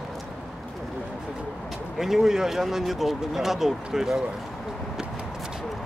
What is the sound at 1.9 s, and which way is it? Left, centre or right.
Speech, centre.